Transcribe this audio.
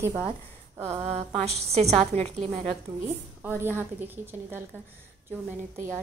के बाद 5 से 7 मिनट के लिए मैं रख दूँगी। और यहाँ पे देखिए चने दाल का जो मैंने तैयार।